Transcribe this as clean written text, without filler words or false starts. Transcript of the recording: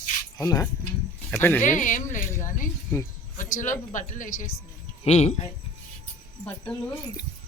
అవునా? అయిపోయినాయి. అంటే ఏం లేదు కానీ వచ్చేలోపు బట్టలు వేసేస్తున్నాను. బట్టలు.